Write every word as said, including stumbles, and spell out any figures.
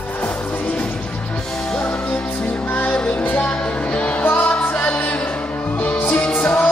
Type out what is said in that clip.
Come into Ireland, Waterloo. She told.